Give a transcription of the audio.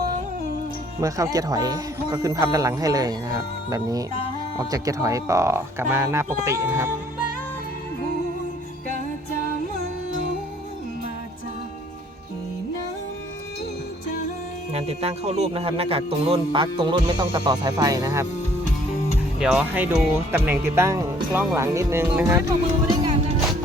เมื่อเข้าเกียร์ถอยก็ขึ้นภาพด้านหลังให้เลยนะครับ แบบนี้ออกจากเกียร์ถอยก็กลับมาหน้าปกตินะครับ งานติดตั้งเข้ารูปนะครับ หน้ากากตรงรุ่นปลั๊กตรงรุ่นไม่ต้องตัดต่อสายไฟนะครับ เดี๋ยวให้ดูตำแหน่งติดตั้งกล้องหลังนิดนึงนะครับ มือมาด้วยกันนะคะ